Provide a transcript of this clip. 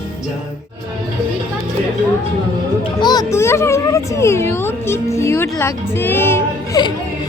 ও, তুইও শাড়ি পরেছিস? ও কি কিউট লাগছে।